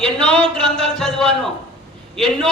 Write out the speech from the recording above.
ఎన్నో గ్రంథాలు చదివాను, ఎన్నో.